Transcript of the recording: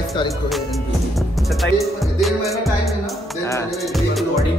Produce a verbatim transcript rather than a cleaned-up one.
तारीख को है। सत्ताईस। डेढ़ महीना टाइम है ना, डेढ़ महीने देख लो।